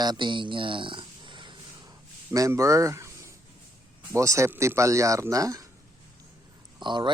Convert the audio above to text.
Ating member, Boss Hefty Palyarna. Alright.